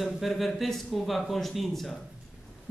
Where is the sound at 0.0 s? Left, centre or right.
Centre.